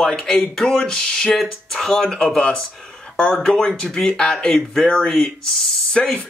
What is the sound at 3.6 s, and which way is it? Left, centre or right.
Speech, centre.